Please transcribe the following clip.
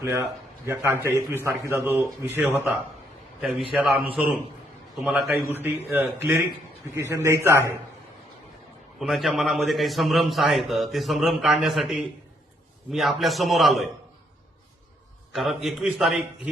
आपल्या ज्या कालच्या 21 तारखेचा जो विषय होता, त्या विषयाला अनुसरून तुम्हाला काही गोष्टी क्लेरिफिकेशन द्यायचं आहे. कुणाच्या मनामध्ये काही संभ्रम आहेत, ते संभ्रम काढण्यासाठी मी आपल्या समोर आलोय, कारण 21 तारीख ही.